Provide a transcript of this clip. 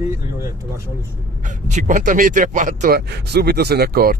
E gli ho detto lascialo su. 50 metri ha fatto, subito se n'è accorto.